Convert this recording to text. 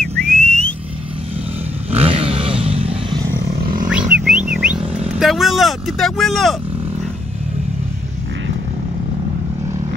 Get that wheel up. Get that wheel up.